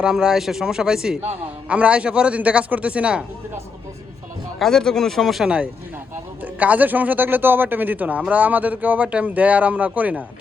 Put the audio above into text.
আমরা এসে সমস্যা পাইছি? আমরা এসে পরের দিন থেকে কাজ করতেছি না। কাজের তো কোনো সমস্যা নাই। কাজের সমস্যা থাকলে তো ওভার টাইমে দিত না। আমরা আমাদেরকে ওভার টাইম দেয় আর আমরা করি না।